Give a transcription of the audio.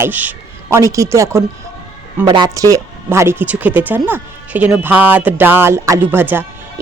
অনেকেই তো এখন রাত্রে ভারী কিছু খেতে চান না, সেজন্য ভাত, ডাল, আলু ভাজা।